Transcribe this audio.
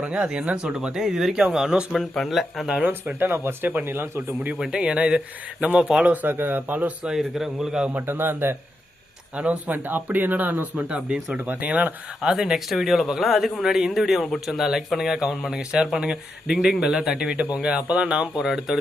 அது என்னன்னு சொல்லிட்டு பார்த்தீங்கன்னா, இது வரைக்கும் அவங்க அனௌன்ஸ்மெண்ட் பண்ணல. அந்த அனௌன்ஸ்மெண்ட்டை நான் ஃபஸ்ட்டே பண்ணிடலாம்னு சொல்லிட்டு முடிவு பண்ணிட்டேன். ஏன்னா இது நம்ம ஃபாலோவர்ஸாக இருக்கிற உங்களுக்காக மட்டும்தான் அந்த அனௌன்ஸ்மெண்ட். அப்படி என்னடா அனௌன்ஸ்மெண்ட் அப்படின்னு சொல்லிட்டு பார்த்தீங்கன்னா, அது நெக்ஸ்ட் வீடியோவில் பார்க்கலாம். அதுக்கு முன்னாடி இந்த வீடியோ உங்களுக்கு பிடிச்சிருந்தா லைக் பண்ணுங்க, கமெண்ட் பண்ணுங்க, ஷேர் பண்ணுங்க, டிங் டிங் பெல்லை தட்டி விட்டு போங்க. அப்போ தான் நான் போகிற அடுத்தடுத்த.